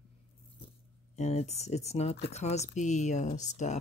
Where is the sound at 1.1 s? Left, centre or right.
Left.